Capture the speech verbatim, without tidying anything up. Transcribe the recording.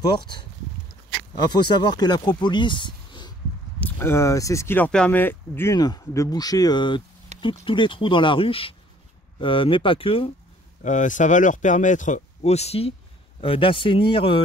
Porte. Il faut savoir que la propolis, euh, c'est ce qui leur permet d'une de boucher euh, tout, tous les trous dans la ruche, euh, mais pas que. Euh, ça va leur permettre aussi euh, d'assainir euh,